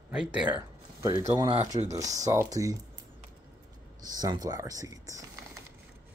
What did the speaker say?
Right there. But you're going after the salty sunflower seeds.